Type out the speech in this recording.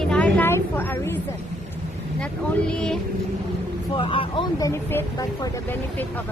In our life for a reason. Not only for our own benefit, but for the benefit of